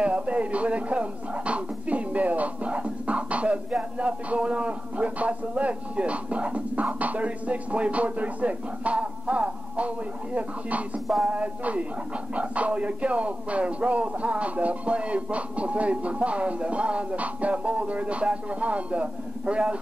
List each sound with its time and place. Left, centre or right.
0.0 s speech: right